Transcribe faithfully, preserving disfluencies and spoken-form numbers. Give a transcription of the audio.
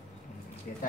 เสียใจ